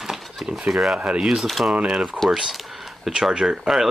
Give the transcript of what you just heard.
So you can figure out how to use the phone, and of course the charger. All right,